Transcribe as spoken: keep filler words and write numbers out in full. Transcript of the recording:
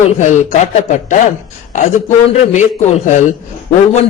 மேற்கோள்கள் காட்டப்பட்டால், அதுபோன்ற மேற்கோள்கள் ஒவ்வொன்றாக.